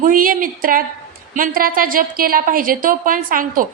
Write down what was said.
गुह्य मंत्राचा जप केला पाहिजे तो पण सांगतो.